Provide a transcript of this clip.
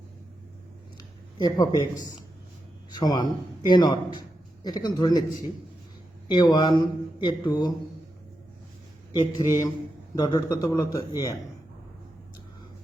F of x সমান এ not, এটা কিন্তু ধরে নিচ্ছি, a one, a two, a three dot dot কত বলতো? A N.